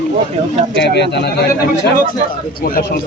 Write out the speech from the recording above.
গায়ে জানাজা করছে। কোটা।